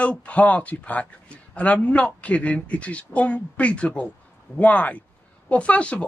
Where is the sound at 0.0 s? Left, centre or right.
Left.